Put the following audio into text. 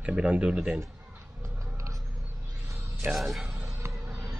Kabilang dulo din. Yan.